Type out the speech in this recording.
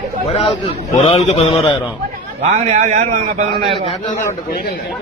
ஒரு ஆளுக்கு 11,000. வாங்கின யார் யார் வாங்கினா 11,000?